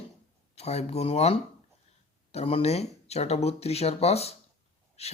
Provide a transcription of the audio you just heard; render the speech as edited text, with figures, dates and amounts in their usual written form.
5 গুণ 1, তার মানে 4টা 32 আর 5।